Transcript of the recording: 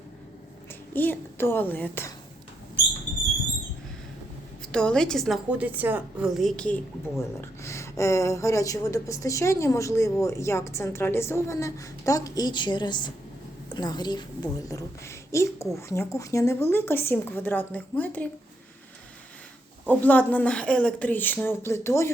І туалет. В туалеті знаходиться великий бойлер. Гаряче водопостачання можливо як централізоване, так і через нагрів бойлеру. І кухня. Кухня невелика, 7 квадратних метрів, обладнана електричною плитою.